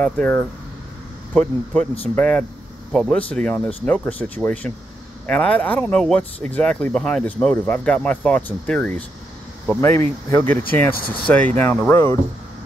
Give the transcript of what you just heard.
Out there putting some bad publicity on this Nokra situation, and I don't know what's exactly behind his motive. I've got my thoughts and theories, but maybe he'll get a chance to say down the road.